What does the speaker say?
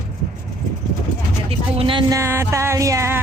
Katipunan na, Talia.